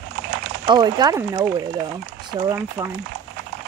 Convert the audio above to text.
Oh, it got him nowhere, though, so I'm fine.